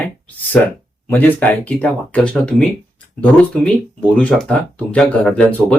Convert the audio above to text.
Son. म्हणजेच काय की त्या वाक्यरचना तुम्ही दररोज तुम्ही बोलू शकता तुमच्या घरातल्यांसोबत.